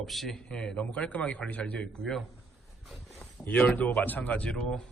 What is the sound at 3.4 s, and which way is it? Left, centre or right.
Speech, left.